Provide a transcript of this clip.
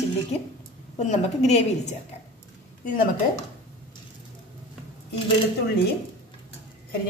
ചില്ലിക്കും ഒന്ന് നമുക്ക് ഗ്രേവിയിൽ ചേർക്കാം. ഇതിൽ നമുക്ക് ഈ വെളുത്തുള്ളിയും.